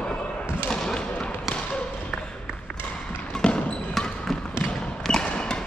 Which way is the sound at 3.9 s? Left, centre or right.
Centre.